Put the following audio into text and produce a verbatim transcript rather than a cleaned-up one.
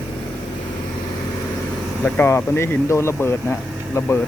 แล้วก็ตอนนี้หินโดนระเบิดนะฮะระเบิด